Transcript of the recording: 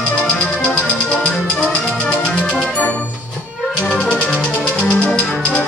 (no speech)